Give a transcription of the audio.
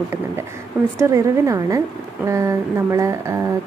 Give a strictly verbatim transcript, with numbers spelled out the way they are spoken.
കൂട്ടുന്നുണ്ട്. അപ്പോൾ മിസ്റ്റർ ഇർവിനാണ് നമ്മൾ.